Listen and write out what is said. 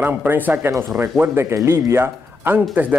Gran prensa que nos recuerde que Libia, antes de